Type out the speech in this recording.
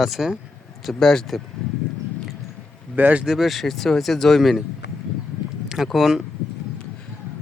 আছে যে ব্যাসদেব, ব্যাসদেবের শিষ্য হয়েছে জৈমিনী। এখন।